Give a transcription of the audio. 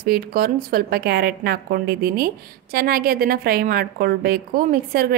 Sweet corn, ಸ್ವಲ್ಪ ಕ್ಯಾರೆಟ್ನ ಹಾಕ್ಕೊಂಡಿದ್ದೀನಿ. ಚೆನ್ನಾಗಿ ಅದನ್ನು ಫ್ರೈ ಮಾಡ್ಕೊಳ್ಬೇಕು. ಮಿಕ್ಸರ್.